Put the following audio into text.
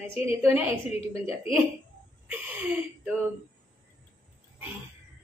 चाहिए, नहीं तो ना एसिडिटी बन जाती है। तो।